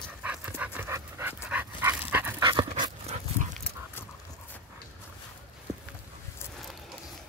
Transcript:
(no speech)